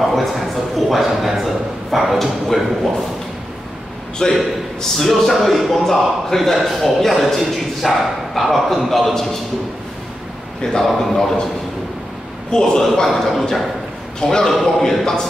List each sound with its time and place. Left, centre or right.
0.0 s a man's voice: centre
4.2 s a man's voice: centre
4.9 s a man's voice: centre
10.6 s a man's voice: centre
10.9 s a man's voice: centre
12.4 s a man's voice: centre
12.9 s a sound: centre